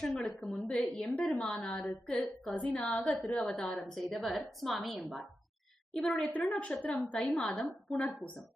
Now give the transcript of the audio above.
வருஷங்களுக்கு முன்பு எம்பெருமானாருக்கு கசினாக திரு அவதாரம் செய்தவர் சுவாமி என்பார். இவருடைய திருநட்சத்திரம் தை மாதம் புனர்பூசம்.